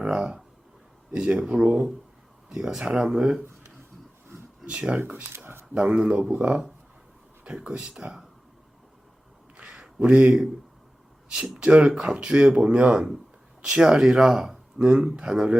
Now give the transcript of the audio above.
이제 후로 네가 사람을 취할 것이다. 낚는 어부가 될 것이다. 우리 10절 각주에 보면 취하리라는 단어를